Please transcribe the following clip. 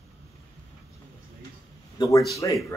The word slave,